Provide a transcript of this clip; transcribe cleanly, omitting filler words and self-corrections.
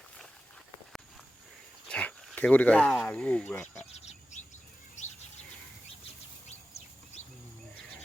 자, 개구리가.